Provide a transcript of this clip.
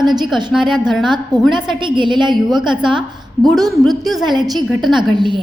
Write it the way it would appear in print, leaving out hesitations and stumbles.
नजीक असणाऱ्या धरणात पोहण्यासाठी गेलेल्या युवकाचा बुडून मृत्यू झाल्याची घटना घडली आहे.